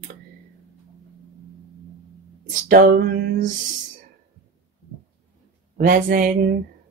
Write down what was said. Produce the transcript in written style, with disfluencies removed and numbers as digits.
Stones, resin.